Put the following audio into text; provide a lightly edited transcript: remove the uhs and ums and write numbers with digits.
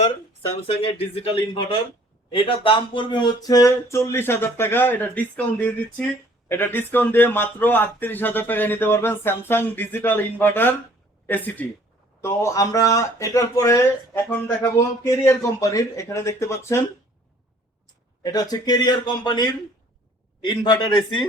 Samsung এর digital inverter, এটার দাম পড়বে হচ্ছে 40,000 টাকা। এটা ডিসকাউন্ট দিয়ে দিচ্ছি, এটা ডিসকাউন্ট দিয়ে মাত্র 38,000 টাকায় নিতে পারবেন Samsung digital inverter ACT. তো আমরা এটার পরে এখন দেখাবো কেরিয়ার কোম্পানির। এখানে দেখতে পাচ্ছেন এটা হচ্ছে কেরিয়ার কোম্পানির ইনভার্টার এসি।